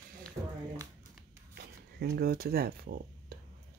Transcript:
And go to that fold.